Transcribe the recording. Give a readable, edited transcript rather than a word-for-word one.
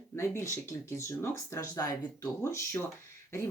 Найбільша кількість жінок страждає від того, що рівень